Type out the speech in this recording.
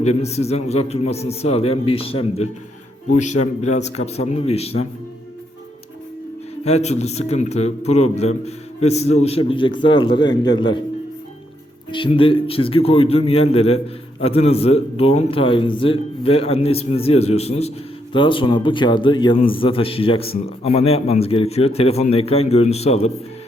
Problemin sizden uzak durmasını sağlayan bir işlemdir. Bu işlem biraz kapsamlı bir işlem. Her türlü sıkıntı, problem ve size oluşabilecek zararları engeller. Şimdi çizgi koyduğum yerlere adınızı, doğum tarihinizi ve anne isminizi yazıyorsunuz. Daha sonra bu kağıdı yanınızda taşıyacaksınız. Ama ne yapmanız gerekiyor? Telefonun ekran görüntüsü alıp